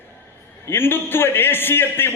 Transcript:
இந்துத்துவ தேசியத்தை.